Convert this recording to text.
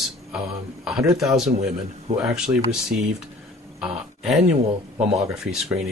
100,000 women who actually received annual mammography screening.